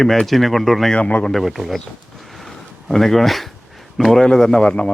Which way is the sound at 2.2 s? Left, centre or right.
Centre.